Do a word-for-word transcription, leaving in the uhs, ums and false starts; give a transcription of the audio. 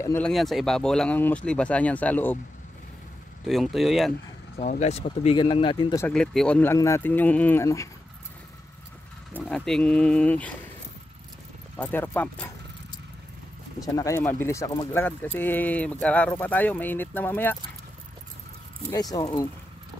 Ano lang yan, sa ibabaw lang ang mostly, basa niyan sa loob. Tuyong-tuyo yan. So guys, patubigan lang natin to saglit. I-on lang natin yung ano, yung ating water pump. Isa na kayo, mabilis ako maglakad kasi mag-araro pa tayo, mainit na mamaya. Guys, oh, oh.